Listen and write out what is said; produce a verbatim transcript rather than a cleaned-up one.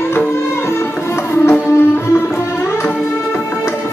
(no speech)